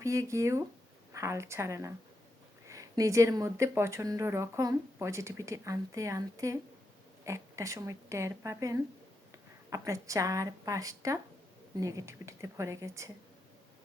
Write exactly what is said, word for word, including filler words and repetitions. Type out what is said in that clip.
হাঁপিয়ে গিয়েও হাল ছাড়ে না। নিজের মধ্যে প্রচণ্ড রকম পজিটিভিটি আনতে আনতে একটা সময় টের পাবেন আপনার চার পাঁচটা নেগেটিভিটিতে ভরে গেছে।